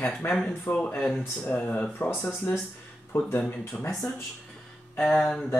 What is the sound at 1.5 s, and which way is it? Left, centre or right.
Speech, left.